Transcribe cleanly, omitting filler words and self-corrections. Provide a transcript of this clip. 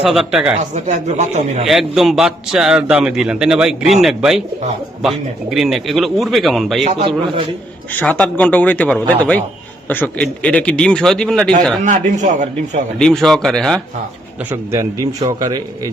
5,000 টাকায়। 5,000 টাকা একদম বাচ্চা মিলান। একদম বাচ্চার দামে দিলেন, তাই না ভাই? গ্রিন নেক ভাই। বাহ, হ্যাঁ, green neck। Green নেক। এগুলো উড়বে কেমন ভাই? 7-8 ঘন্টা। 7-8 ঘন্টা উড়াইতে পারবো, তাই তো ভাই? হ্যাঁ। দর্শক, এটা কি ডিম সহ দিবেন না ডিম ছাড়া? না, ডিম সহকারে, ডিম সহকারে। ডিম সহকারে, হ্যাঁ। হ্যাঁ। দর্শক দেন ডিম সহকারে এই।